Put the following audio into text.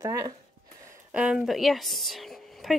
That. But yes,